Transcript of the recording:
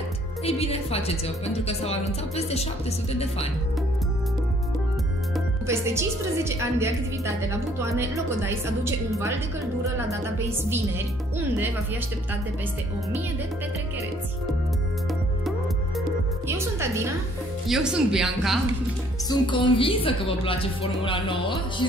Ei bine, faceți-o, pentru că s-au anunțat peste 700 de fani. Cu peste 15 ani de activitate la butoane, Locodice aduce un val de căldură la Database vineri, unde va fi așteptat de peste 1000 de petrecereți. Eu sunt Adina. Eu sunt Bianca. Sunt convinsă că vă place formula nouă și